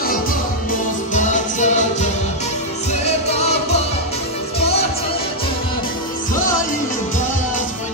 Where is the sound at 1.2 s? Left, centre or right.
Left.